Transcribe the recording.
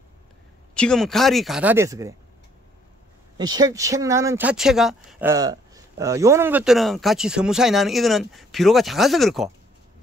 지금은 갈이 가다돼서 그래. 색 나는 자체가 요런 것들은 같이 스무사이 나는 이거는 비로가 작아서 그렇고.